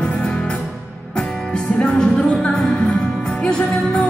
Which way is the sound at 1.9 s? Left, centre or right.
Left.